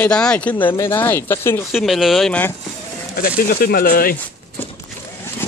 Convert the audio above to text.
ไม่ได้ขึ้นเลยไม่ได้จะขึ้นก็ขึ้นไปเลยมา จะขึ้นก็ขึ้นมาเลย